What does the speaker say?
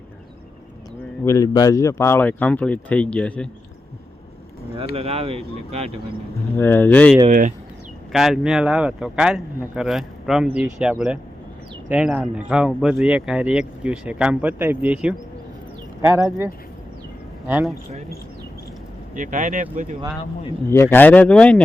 ઓલી બાજુ પાળો કમ્પ્લીટ થઈ ગયો છે. હલર આવે એટલે કાઢવાના. હવે જોઈએ, હવે કાલ મેળ આવે તો કાલ, નકર પરમ દિવસે આપણે ચણા ને ઘઉં બધું એક હારે એક દિવસે કામ પતાવી દઈશું. કા રાજવીર, હે ને? એક હારે એક બધું વાહમ હોય. એક હારે જ હોય ને.